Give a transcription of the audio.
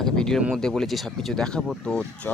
ভিডিওর মধ্যে বলেছি সব কিছু দেখাবো, তো।